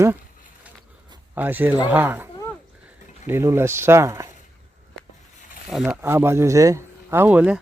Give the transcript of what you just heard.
આ છે લહાણ, લીલું લસણ અને આ બાજુ છે આવું. અલ્યા.